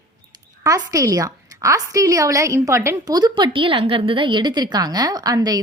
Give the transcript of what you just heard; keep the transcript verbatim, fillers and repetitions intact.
Australia. ஆஸ்திரேலியாவில் important பொதுப்பட்டியல் அங்கேருந்து தான் எடுத்திருக்காங்க அந்த.